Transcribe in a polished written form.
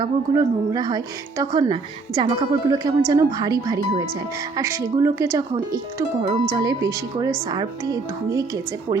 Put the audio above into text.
কাপড়গুলো নোংরা হয় তখন না জামা কাপড়গুলো কেমন যেন ভারী ভারী হয়ে যায়, আর সেগুলোকে যখন একটু গরম জলে বেশি করে সার্ফ দিয়ে ধুয়ে কেচে।